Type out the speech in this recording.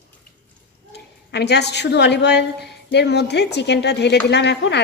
আমি জাস্ট শুধু অলিভ অয়েলের মধ্যে চিকেনটা ঢেলে দিলাম এখন। আর